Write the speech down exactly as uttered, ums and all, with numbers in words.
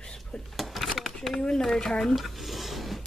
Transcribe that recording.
Just put, I'll show you another time.